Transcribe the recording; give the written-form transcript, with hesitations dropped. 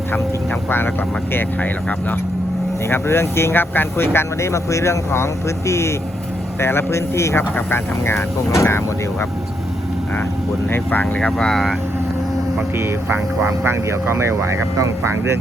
ทำทิ้งทำขว้างแล้วกลับมาแก้ไขหรอกครับเนาะ นี่ครับเรื่องจริงครับการคุยกันวันนี้มาคุยเรื่องของพื้นที่ แต่ละพื้นที่ครับกับการทำงานโคกหนองนาโมเดลครับ บ่นให้ฟังเลยครับว่า บางทีฟังความครั้งเดียวก็ไม่ไหวครับต้องฟังเรื่อง